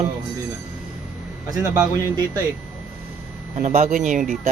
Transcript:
Oo, hindi na. Kasi nabago niya yung data eh. Nabago niya yung data.